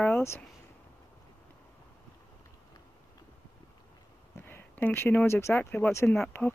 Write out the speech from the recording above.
Girls. Think she knows exactly what's in that pocket.